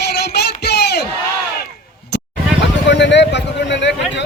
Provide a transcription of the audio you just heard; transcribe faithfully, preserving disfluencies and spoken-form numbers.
అంబేద్కర్. పక్కకుండండి, పక్కకుండండి కొంచెం.